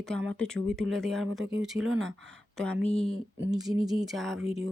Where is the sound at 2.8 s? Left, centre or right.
Left.